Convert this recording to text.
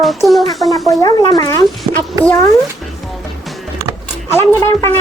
Kinuha ko na po yung laman at yung, alam niyo ba yung pangalan?